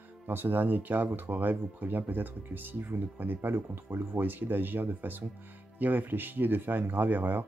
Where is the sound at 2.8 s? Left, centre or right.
Right.